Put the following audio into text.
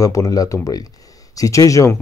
Ponerle a Tom Brady. Si Chase Young.